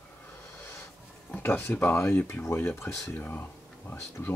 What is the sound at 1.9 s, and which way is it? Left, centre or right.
Speech, left.